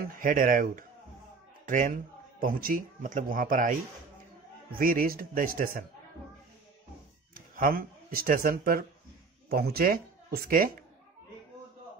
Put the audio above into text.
Had arrived, train पहुंची, मतलब वहां पर आई। We reached the station, हम स्टेशन पर पहुंचे उसके।